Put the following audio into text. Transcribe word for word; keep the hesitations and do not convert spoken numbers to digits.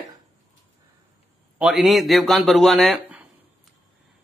और इन्हीं देवकांत बरुआ ने।